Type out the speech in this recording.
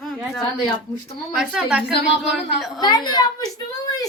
Ben de yapmıştım ama işte Baksana dakika bir gol Gizem ablamın bile Ben de yapmıştım ama.